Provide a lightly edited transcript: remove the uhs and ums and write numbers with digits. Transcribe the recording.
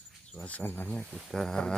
Suasananya kita.